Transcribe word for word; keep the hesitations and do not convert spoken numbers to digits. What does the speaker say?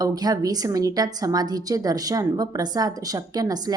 अवघ्या वीस मिनिटात समाधीचे दर्शन व प्रसाद शक्य नसल्या.